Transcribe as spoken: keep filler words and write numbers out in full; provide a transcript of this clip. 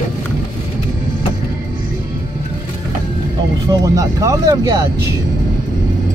I was following that car there, Gadge.